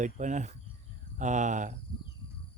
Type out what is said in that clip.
เพราะนั้น